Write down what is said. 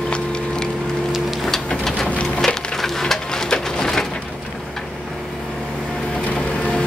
(no speech)